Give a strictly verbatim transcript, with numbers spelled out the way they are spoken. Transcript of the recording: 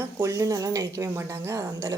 கொள்ளுன்னெல்லாம் நினைக்கவே மாட்டாங்க. அது அந்த.